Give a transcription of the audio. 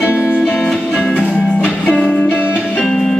(no speech)